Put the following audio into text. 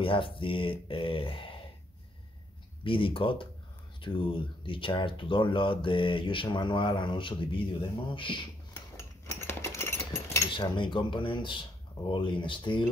We have the BDcode to the chart to download the user manual and also the video demos. These are main components, all in steel.